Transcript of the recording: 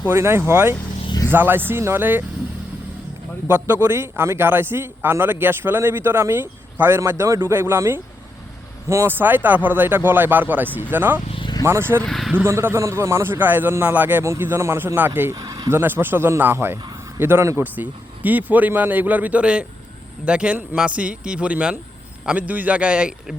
করি নাই, হয় জ্বালাইছি, নইলে গর্ত করি আমি গাড়াইছি, আর নইলে গ্যাস ফেলানোর ভিতরে আমি পাইপের মাধ্যমে ঢুকাই এগুলো আমি হোঁচাই, তারপরে এটা গলায় বার করাইছি, যেন মানুষের দুর্গন্ধটা যেন অন্তত মানুষের গায়ে যেন না লাগে এবং কি যেন মানুষের নাকে যেন স্পষ্ট যেন না হয়, এ ধরনের করছি। কি পরিমাণ এগুলোর ভিতরে দেখেন মাছি কি পরিমাণ। আমি দুই জায়গায়।